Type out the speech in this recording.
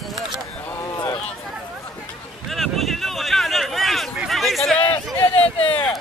Nicholas, get in there!